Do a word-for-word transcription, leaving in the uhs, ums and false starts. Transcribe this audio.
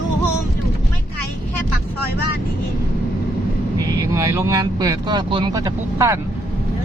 ดูโฮมอยู่ไม่ไกลแค่ปากซอยบ้านนี่เอง นี่อีกหน่อยโรงงานเปิดก็คนก็จะพลุกพล่าน